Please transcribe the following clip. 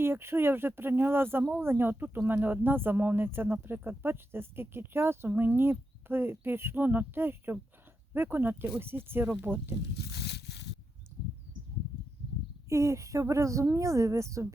І якщо я вже прийняла замовлення, отут у мене одна замовниця, наприклад, бачите, скільки часу мені пішло на те, щоб виконати усі ці роботи. І щоб розуміли ви собі,